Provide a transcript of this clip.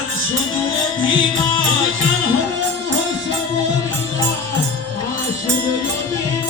শুধু অভিমান। কাল হবে মোহ সব বিনাশ, আর শুধু।